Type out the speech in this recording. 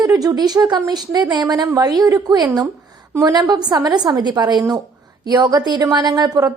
ഒരു ജുഡീഷ്യൽ കമ്മീഷന്റെ നിയമനം വഴിയൊരുക്കൂ എന്നും മുനമ്പം സമരസമിതി പറയുന്നു. യോഗ തീരുമാനങ്ങൾ.